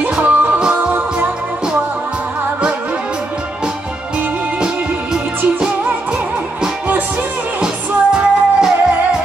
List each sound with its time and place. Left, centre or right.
0.0 s music: right
7.6 s music: centre